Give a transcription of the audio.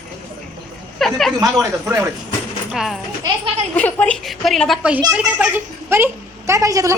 कधी कधी मागं वाढायचं, पुढे नाही वाढायचं. हा. परी, परीला बाग पाहिजे. परी, काय पाहिजे? परी, काय पाहिजे तुला?